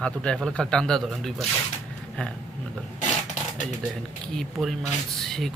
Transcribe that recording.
হাত উঠায় ফেলে, খালি টান দেওয়া ধরেন দুই পাশে। হ্যাঁ, ধরেন। এই যে দেখেন কি পরিমাণ।